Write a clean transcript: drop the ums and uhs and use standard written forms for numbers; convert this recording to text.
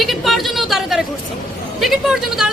Ticket পাওয়ার জন্য দাঁড়ে দাঁড়ে ঘুরছি, টিকিট পাওয়ার জন্য।